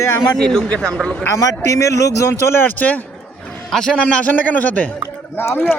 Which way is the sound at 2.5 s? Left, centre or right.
Left.